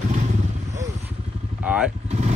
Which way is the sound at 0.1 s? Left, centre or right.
Right.